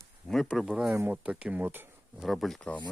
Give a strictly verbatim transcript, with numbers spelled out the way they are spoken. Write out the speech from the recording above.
Ми прибираємо от такими от грабельками.